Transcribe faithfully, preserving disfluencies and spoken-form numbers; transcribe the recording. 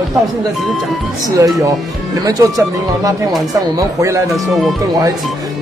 到现在只是讲一次而已哦，你们就证明了那天晚上我们回来的时候，我跟我孩子。